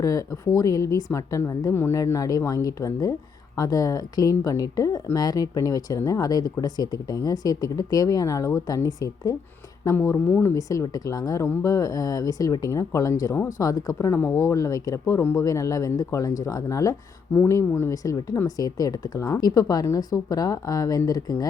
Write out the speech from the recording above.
ஒரு 4 lbs mutton வந்து முன்னாடி நாளே வாங்கிட்டு வந்து அதை க்ளீன் பண்ணிவிட்டு மேரினேட் பண்ணி வச்சுருந்தேன். அதை இது கூட சேர்த்துக்கிட்டேங்க. சேர்த்துக்கிட்டு தேவையான அளவு தண்ணி சேர்த்து நம்ம ஒரு 3 விசில் விட்டுக்கலாங்க. ரொம்ப விசில் விட்டிங்கன்னா குழஞ்சிரும். ஸோ அதுக்கப்புறம் நம்ம ஓவனில் வைக்கிறப்போ ரொம்பவே நல்லா வெந்து குழஞ்சிரும். அதனால் 3 விசில் விட்டு நம்ம சேர்த்து எடுத்துக்கலாம். இப்போ பாருங்கள், சூப்பராக வெந்திருக்குங்க.